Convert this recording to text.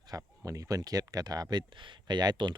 ครับ มื้อนี้เพิ่นเข็ดก็ถ้าไปขยายต้น